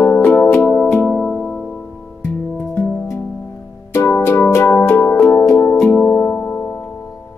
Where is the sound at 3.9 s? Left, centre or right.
Left.